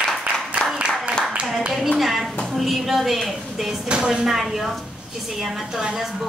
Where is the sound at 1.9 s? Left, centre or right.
Centre.